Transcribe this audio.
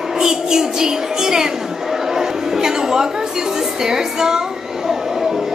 Eat Eugene, eat him! Can the walkers use the stairs though?